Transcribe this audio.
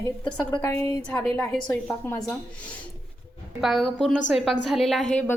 तर सगळं काही झालेलं आहे स्वयंपाक माझा. पूर्ण स्वयंपाक झालेला आहे. बघ.